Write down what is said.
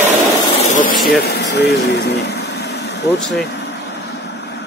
Вообще в своей жизни. Лучший.